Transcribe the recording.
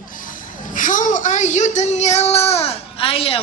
How are you, Daniela? I am.